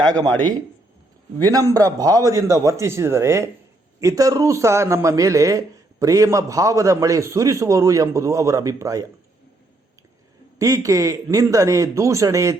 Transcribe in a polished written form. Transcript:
ತ್ಯಾಗ ಮಾಡಿ ವಿನಮ್ರ ಭಾವದಿಂದ ವರ್ತಿಸಿದರೆ ಇತರರೂ ಸಹ ನಮ್ಮ ಮೇಲೆ ಪ್ರೇಮ ಭಾವದ ಮಳೆ ಸುರಿಸುವರು ಎಂಬುದು ಅವರ ಅಭಿಪ್ರಾಯ. ಟೀಕೆ, ನಿಂದನೆ, ದೂಷಣೆ.